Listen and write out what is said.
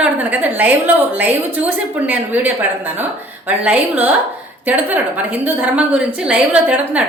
మాట్లాడుతున్నాను కదా, లైవ్ చూసి ఇప్పుడు నేను వీడియో పెడుతున్నాను. వాడు లైవ్లో తిడుతున్నాడు, మన హిందూ ధర్మం గురించి లైవ్లో తిడుతున్నాడు.